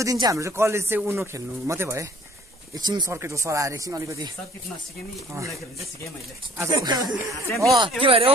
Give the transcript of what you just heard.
दिन चाहिँ हाम्रो चाहिँ कलेज चाहिँ उनो खेल्नु मात्रै भयो। एकछिन सर्किटको सराएर एकछिन अलिकति सर्किट नसिके नि उनो खेल्नु चाहिँ सिकेँ मैले। आज के भयो?